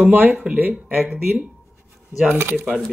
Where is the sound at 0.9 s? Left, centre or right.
Centre.